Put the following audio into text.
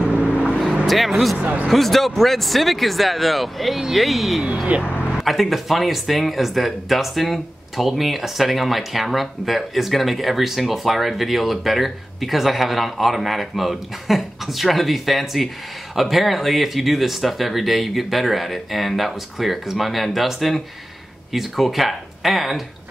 Damn, whose dope red Civic is that though? Hey. Yay! I think the funniest thing is that Dustin told me a setting on my camera that is gonna make every single Flyride video look better because I have it on automatic mode. I was trying to be fancy. Apparently, if you do this stuff every day, you get better at it, and that was clear because my man Dustin, he's a cool cat. And